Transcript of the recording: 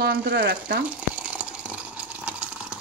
Bulandıraraktan.